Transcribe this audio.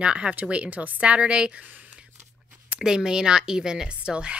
Not have to wait until Saturday. They may not even still